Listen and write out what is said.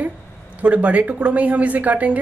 थोड़े बड़े टुकड़ों में ही हम इसे काटेंगे।